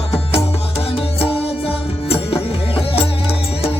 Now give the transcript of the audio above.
ग प ध नि सा सा.